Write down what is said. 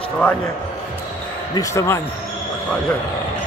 Poštovanje. Ništa manje. Zahvaljujem.